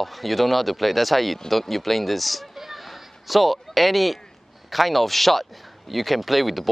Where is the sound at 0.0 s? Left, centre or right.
Centre.